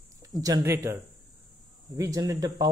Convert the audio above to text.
Generator. We generate the power.